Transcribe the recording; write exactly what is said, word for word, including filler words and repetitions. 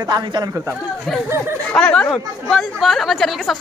আমি চ্যানেল খুলতাম। বল বল, আমার চ্যানেলকে।